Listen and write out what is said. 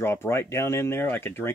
Drop right down in there. I could drink.